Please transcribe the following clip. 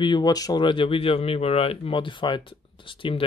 You watched already a video of me where I modified the Steam Deck.